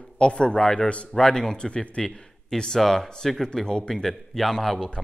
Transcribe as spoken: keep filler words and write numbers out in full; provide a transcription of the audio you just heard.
Off-road riders riding on two fifty is uh, secretly hoping that Yamaha will come.